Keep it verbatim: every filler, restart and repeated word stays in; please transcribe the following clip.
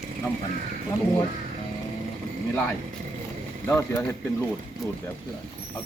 น้ำอันประตู มันมีลาย แล้วเสียเห็ดเป็นรูดรูดแบบเพื่อ เอา